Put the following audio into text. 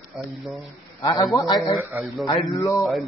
I love. I love. I love.